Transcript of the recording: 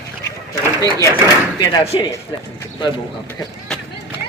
તો 80 રૂપિયા આવશે ને 1 લાખ રૂપિયા તોય બહુ આપણે.